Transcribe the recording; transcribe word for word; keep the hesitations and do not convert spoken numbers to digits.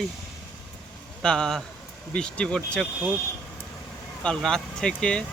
তা বৃষ্টি পড়ছে খুব কাল রাত থেকে।